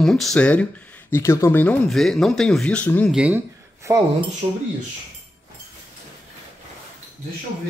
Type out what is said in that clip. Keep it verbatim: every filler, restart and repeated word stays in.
Muito sério e que eu também não, vê, não tenho visto ninguém falando sobre isso. Deixa eu ver.